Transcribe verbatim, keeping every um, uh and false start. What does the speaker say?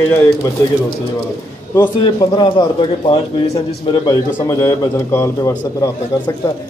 या एक बच्चे के दोस्तों ये वाला। दोस्तों ये पंद्रह हज़ार रुपये के पाँच पीस हैं। जिस मेरे भाई को समझ आए भाईजान कॉल पे व्हाट्सएप पर राब्ता कर सकता है।